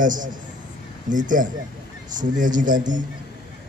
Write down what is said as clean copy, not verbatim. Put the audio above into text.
नेत्या सोनियाजी गांधी.